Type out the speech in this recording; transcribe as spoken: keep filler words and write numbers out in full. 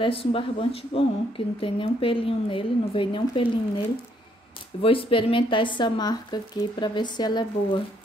Parece um barbante bom, que não tem nenhum pelinho nele, não veio nenhum pelinho nele. Eu vou experimentar essa marca aqui pra ver se ela é boa.